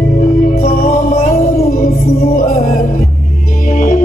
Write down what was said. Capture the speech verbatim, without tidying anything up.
قمر فؤادي.